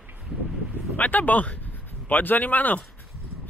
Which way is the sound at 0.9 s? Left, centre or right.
Left.